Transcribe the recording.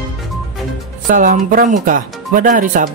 Salam Pramuka. Pada hari Sabtu